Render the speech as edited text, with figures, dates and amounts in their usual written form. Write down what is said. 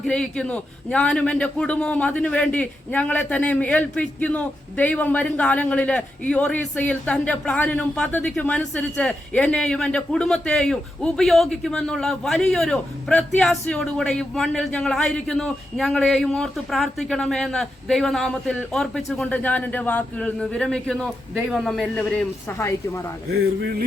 ആഗ്രഹിക്കുന്നു. ഞാനും എന്റെ കുടുംബവും അതിനുവേണ്ടി ഞങ്ങളെ തന്നെ ഏൽപ്പിക്കുന്നു. ദൈവം വരും കാലങ്ങളിൽ ഈ ഒറീസയിൽ തന്റെ പ്ലാനിനും പദ്ധതിക്കും അനുസരിച്ച് എന്നെയും എന്റെ കുടുംബത്തെയും ഉപയോഗിക്കുമെന്നുള്ള വലിയൊരു പ്രത്യാശയോടുകൂടെ ഈ മണ്ണിൽ ഞങ്ങളായിരിക്കുന്നു. ഞങ്ങളെയും ഓർത്ത് പ്രാർത്ഥിക്കണമേ എന്ന് ദൈവനാമത്തിൽ ഓർപ്പിച്ചുകൊണ്ട് ഞാൻ എന്റെ വാക്കുകളിൽ നിന്ന് വിരമിക്കുന്നു. ദൈവം നമ്മെല്ലാവരെയും സഹായിക്കുമാറാകട്ടെ.